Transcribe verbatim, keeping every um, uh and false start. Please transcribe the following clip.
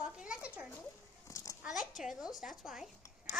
Walking like a turtle. I like turtles, that's why.